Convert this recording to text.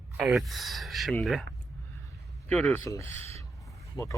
Evet, şimdi görüyorsunuz.